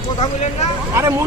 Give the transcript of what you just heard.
কথা বলেন না। আরে।